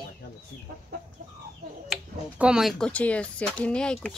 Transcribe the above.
¿Cómo hay cuchillos? Si aquí ni hay cuchillos.